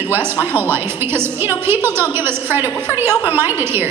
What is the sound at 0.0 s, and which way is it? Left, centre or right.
A woman's voice, right.